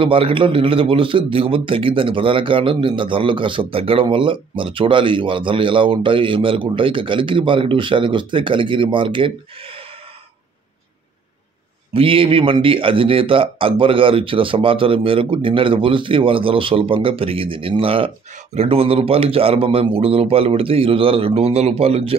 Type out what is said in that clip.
మార్కెట్లో నిన్నటితో పోలిస్తే దిగుమతి తగ్గిందని ప్రధాన కారణం. నిన్న ధరలు కాస్త తగ్గడం వల్ల మరి చూడాలి వాళ్ళ ధరలు ఎలా ఉంటాయి, ఏ మేరకు ఉంటాయి. ఇక కలికిరి మార్కెట్ విషయానికి వస్తే కలికిరి మార్కెట్ విఏబి మండి అధినేత అక్బర్ గారు ఇచ్చిన సమాచారం మేరకు నిన్నటితో పోలిస్తే వాళ్ళ ధర స్వల్పంగా పెరిగింది. నిన్న 200 రూపాయల నుంచి ఆరంభమై 300 రూపాయలు పెడితే ఈరోజు ధర 200 రూపాయల నుంచి.